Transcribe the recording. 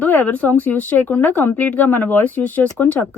ఎవరి songs use చేయకుండా complete గా మన వాయిస్ యూస్ చేసుకొని చక్కగా.